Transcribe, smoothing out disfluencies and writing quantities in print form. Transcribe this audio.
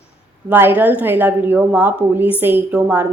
Viral થયેલા વિડીયોમાં પોલીસે ઈંટો મારનાર.